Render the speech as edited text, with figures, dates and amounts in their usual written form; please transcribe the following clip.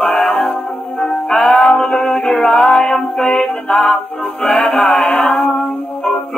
Lamb. Hallelujah, I am saved and I'm so glad I am.